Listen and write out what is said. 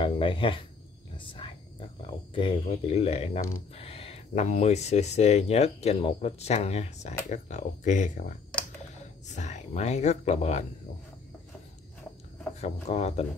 Gần đây ha, xài rất là ok với tỷ lệ 50 cc nhớt trên 1 lít xăng ha, xài rất là ok các bạn, xài máy rất là bền, không có tình.